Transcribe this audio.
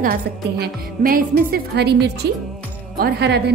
लगा सकते हैं। मैं इसमें सिर्फ हरी मिर्ची और हरा धनिया।